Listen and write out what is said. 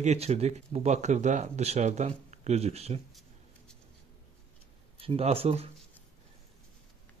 Geçirdik. Bu bakır da dışarıdan gözüksün. Şimdi asıl